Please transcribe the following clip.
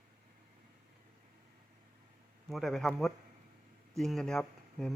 มัวแต่ไปทำมด ยิงกันครับ